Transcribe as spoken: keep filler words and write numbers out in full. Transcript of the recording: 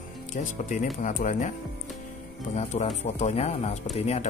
Oke, seperti ini pengaturannya. Pengaturan fotonya. Nah, seperti ini ada.